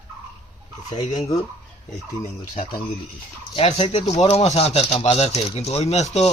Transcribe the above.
এই 4 আঙ্গুল, এই 3 আঙ্গুল, 7 আঙ্গুলই। এর সাইতে একটু বড় মাছ আনতাম বাজার থেকে, কিন্তু ওই মাছ তো।